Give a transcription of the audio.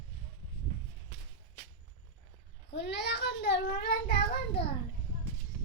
তখন ধর, তখন ধর।